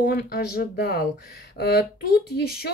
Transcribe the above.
Он ожидал. Тут еще